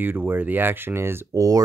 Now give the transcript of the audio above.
To where the action is, or